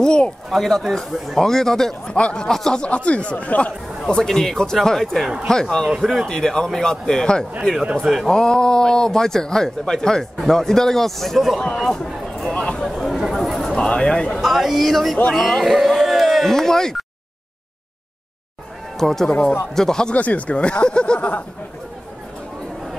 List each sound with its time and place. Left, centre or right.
0.0 s a man's voice: centre
0.5 s a man's voice: centre
2.8 s speech: left
4.0 s a man's voice: centre
5.9 s speech: centre
6.2 s a man's voice: centre
7.9 s a man's voice: centre
8.3 s a man's voice: centre
11.9 s speech: centre
12.8 s a man's voice: centre
13.7 s a man's voice: centre
14.4 s a man's voice: centre
18.9 s a man's voice: centre
20.2 s speech: left